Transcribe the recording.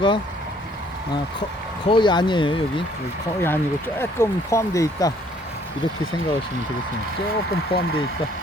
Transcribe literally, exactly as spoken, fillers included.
아, 거, 거의 아니에요. 여기 거의 아니고 조금 포함되어 있다, 이렇게 생각하시면 되겠습니다. 조금 포함되어 있다.